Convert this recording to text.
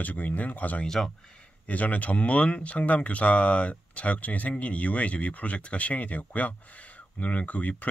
가지고 있는 과정이죠. 예전에 전문 상담 교사 자격증이 생긴 이후에 이제 위 프로젝트가 시행이 되었고요. 오늘은 그 위.